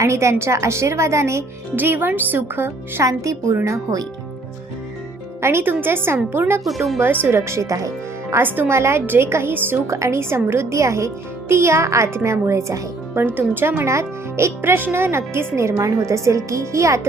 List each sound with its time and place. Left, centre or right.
0.0 s a woman's voice: right
1.7 s speech: right
3.0 s a woman's voice: right
5.4 s speech: right
5.6 s speech: right
6.7 s speech: centre
7.0 s speech: right
8.4 s speech: right
8.6 s speech: right
9.0 s speech: right
9.8 s a woman's voice: right
11.4 s a woman's voice: right
13.1 s speech: right
13.8 s a child's voice: right